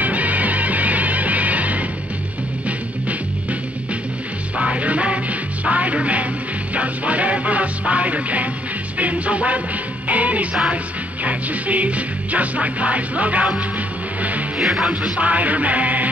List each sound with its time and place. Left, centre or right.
0.0 s music: right
4.6 s music: right
14.6 s music: centre
15.1 s music: right